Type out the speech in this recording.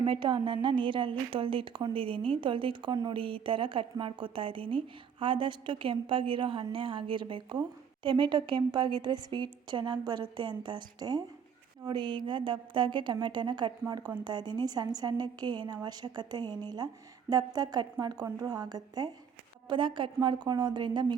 Tomato ಹಣ್ಣನ್ನು ನೀರಲ್ಲಿ ತೊಳೆದಿಟ್ಕೊಂಡಿದ್ದೀನಿ. ತೊಳೆದಿಟ್ಕೊಂಡು ನೋಡಿ ಈ ಥರ ಕಟ್ ಮಾಡ್ಕೋತಾ ಇದ್ದೀನಿ. ಆದಷ್ಟು ಕೆಂಪಾಗಿರೋ ಹಣ್ಣೇ ಆಗಿರಬೇಕು. ಟೊಮೆಟೊ ಕೆಂಪಾಗಿದ್ದರೆ ಸ್ವೀಟ್ ಚೆನ್ನಾಗಿ ಬರುತ್ತೆ ಅಂತ ಅಷ್ಟೇ. ನೋಡಿ, ಈಗ ದಪ್ಪದಾಗೆ ಟೊಮೆಟೊನ ಕಟ್ ಮಾಡ್ಕೊತಾ ಇದ್ದೀನಿ. ಸಣ್ಣ ಸಣ್ಣಕ್ಕೆ ಏನು ಅವಶ್ಯಕತೆ ಏನಿಲ್ಲ, ದಪ್ಪದಾಗಿ ಕಟ್ ಮಾಡಿಕೊಂಡ್ರೂ ಆಗುತ್ತೆ. ದಪ್ಪದಾಗಿ ಕಟ್ ಮಾಡ್ಕೊಳೋದ್ರಿಂದ.